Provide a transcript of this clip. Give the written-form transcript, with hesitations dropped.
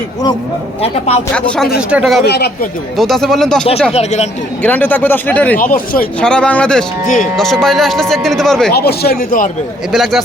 কোনো একটা পাও এত শান্তশিষ্ট একটা গাভী। বাদ করে দেবো। দুধ আছে বললেন 10 litre. 10 litre guarantee. Guarantee থাকবে 10 লিটারই? অবশ্যই। সারা বাংলাদেশ। জি। দর্শক বাইরে আসলে চেক দিয়ে নিতে পারবে? অবশ্যই নিতে পারবে। এই ব্ল্যাক।